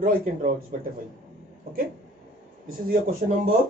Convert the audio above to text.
Draw, you can draw, it's better for you. Okay, this is your question number.